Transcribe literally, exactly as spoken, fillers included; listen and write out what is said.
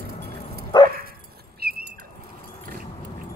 (no speech)